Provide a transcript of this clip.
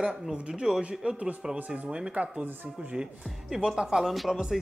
No vídeo de hoje eu trouxe para vocês um M14 5G e vou estar falando para vocês.